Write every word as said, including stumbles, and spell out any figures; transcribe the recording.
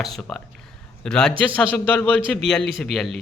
চারশো পার। রাজ্যের শাসক দল বলছে বিয়াল্লিশে বিয়াল্লিশ।